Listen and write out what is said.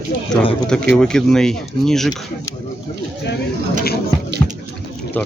Так, отакий викидний ніжик. Так.